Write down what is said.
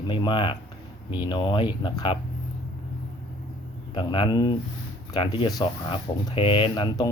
ไม่มากมีน้อยนะครับ ดังนั้นการที่จะเสาะหาของแท้นั้นต้อง